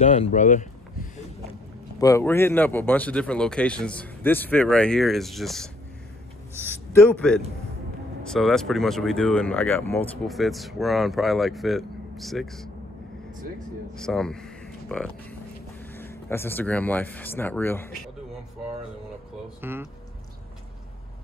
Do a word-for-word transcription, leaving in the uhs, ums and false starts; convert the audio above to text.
Done, brother. But we're hitting up a bunch of different locations. This fit right here is just stupid. So that's pretty much what we do, and I got multiple fits. We're on probably like fit six? Six, yeah. Some, but that's Instagram life. It's not real. I'll do one far and then one up close. Mm-hmm.